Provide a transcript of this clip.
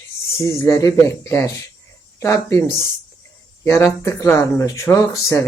Sizleri bekler. Rabbim yarattıklarını çok sever.